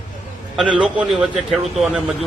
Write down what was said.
અને લોકોની વચ્ચે, ખેડૂતો અને મજૂર.